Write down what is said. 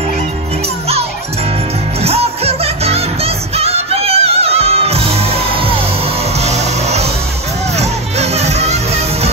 How could we let this happen?